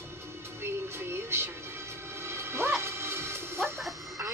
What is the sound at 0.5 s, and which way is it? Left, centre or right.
Music, right.